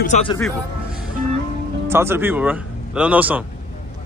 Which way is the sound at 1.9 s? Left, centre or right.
Centre.